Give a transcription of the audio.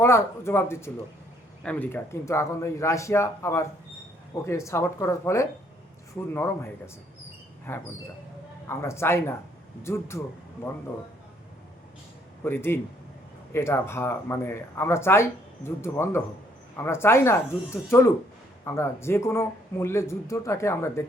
কড়া জবাব দিচ্ছিল আমেরিকা, কিন্তু এখন ওই রাশিয়া আবার ওকে সাপোর্ট করার ফলে সুর নরম হয়ে গেছে। হ্যাঁ বন্ধুরা, আমরা চাই না যুদ্ধ বন্ধ করে দিন, এটা মানে আমরা চাই যুদ্ধ বন্ধ হোক, আমরা চাই না যুদ্ধ চলুক, আমরা যে কোনো মূল্যে যুদ্ধটাকে আমরা।